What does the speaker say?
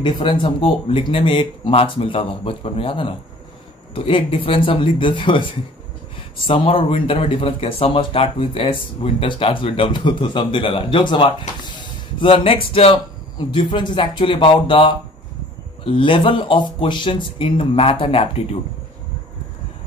Difference हमको लिखने में एक मार्क्स मिलता था बचपन में, याद है ना? तो एक डिफरेंस हम लिख देते वैसे। समर और विंटर में डिफरेंस क्या है? Summer start with S, winter start with W, तो something like that. Jokes apart, so the next difference is actually about the level of questions in math and aptitude.